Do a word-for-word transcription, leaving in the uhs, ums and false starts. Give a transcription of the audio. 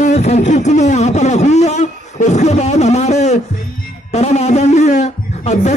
संक्षिप्त में यहाँ पर रखूंगा। उसके बाद हमारे परम आदरणीय अध्यक्ष।